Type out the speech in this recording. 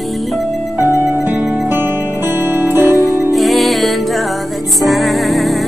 And all the time.